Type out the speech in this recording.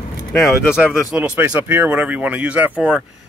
Now, it does have this little space up here, whatever you want to use that for.